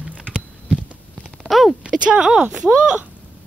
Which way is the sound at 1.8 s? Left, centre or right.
Right.